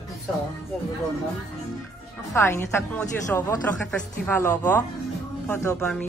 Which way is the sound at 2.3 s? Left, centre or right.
Centre.